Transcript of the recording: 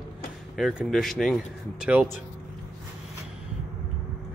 Air conditioning and tilt.